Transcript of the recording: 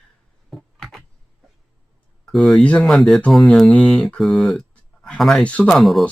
그 이승만 대통령이 그 하나의 수단으로.